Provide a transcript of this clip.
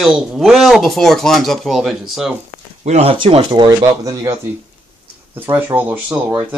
Well before it climbs up 12 inches, so we don't have too much to worry about. But then you got the threshold or sill right there.